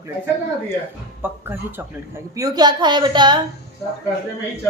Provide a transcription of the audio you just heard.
ऐसा कहाँ दिया? पक्का ही चॉकलेट खाएगी। पीयू क्या खाया बेटा? सब कर्जे में ही।